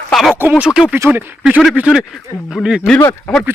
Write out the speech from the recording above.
আবার ক্রমশ কেউ পিছনে পিছনে পিছনে, নির্মাণ আমার।